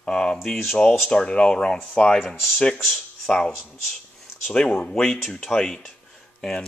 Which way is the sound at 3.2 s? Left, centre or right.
Centre.